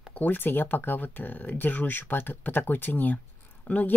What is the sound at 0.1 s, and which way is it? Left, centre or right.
Speech, left.